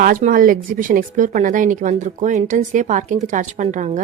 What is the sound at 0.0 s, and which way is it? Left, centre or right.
Speech, right.